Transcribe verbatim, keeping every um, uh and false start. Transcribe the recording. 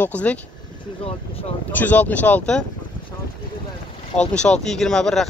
To'qqizlik uch yuz oltmish olti uch yuz oltmish olti oltmish olti yigirma bir.